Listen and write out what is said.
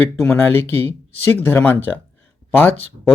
बिट्टू म्हणाले की शीख धर्माच्या पाच.